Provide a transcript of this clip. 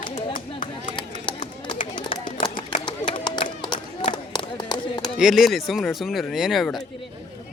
ಇರ್ಲಿ ಇರ್ಲಿ, ಸುಮ್ಮನೆ ಸುಮ್ಮನೆ, ಏನು ಹೇಳ್ಬೇಡ.